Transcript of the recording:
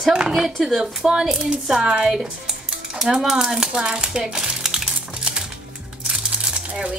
Till we get to the fun inside. Come on, plastic. There we